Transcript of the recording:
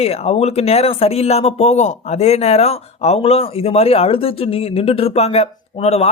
அவங்களுக்கு நேரம் சரியில்லாம போகும். அதே நேரம் அவங்களும் இது மாதிரி அழுதுட்டு நின்றுட்டு இருப்பாங்க. உன்னோட.